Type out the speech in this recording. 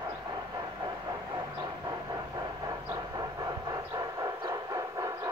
(no speech)